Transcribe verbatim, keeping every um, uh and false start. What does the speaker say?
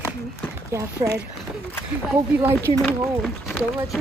Yeah, Fred. Hope you like your new home. Don't let your